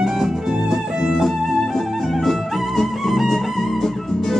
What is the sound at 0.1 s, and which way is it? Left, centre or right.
Music, centre.